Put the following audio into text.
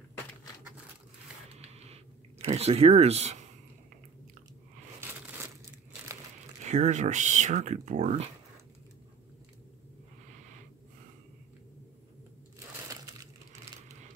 Okay, so here's our circuit board.